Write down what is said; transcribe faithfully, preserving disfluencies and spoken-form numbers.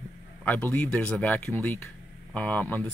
I believe there's a vacuum leak um, on this.